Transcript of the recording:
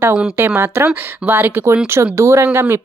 ఉంటే మాత్రం వారికి కొంచెం దూరంగా మీ